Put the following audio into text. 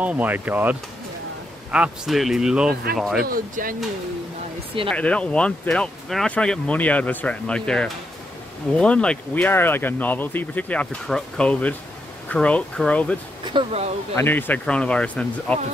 Oh my god. Yeah. Absolutely love the vibe. Genuinely nice, you know. They're not trying to get money out of us, right? Like they're one, like we are like a novelty, particularly after COVID. COVID. I knew you said coronavirus and then opted.